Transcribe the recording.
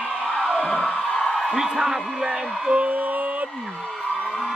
วิชาคือแรงเกิน